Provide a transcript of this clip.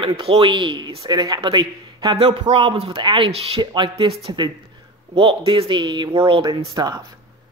Employees, but they have no problems with adding shit like this to the Walt Disney World and stuff.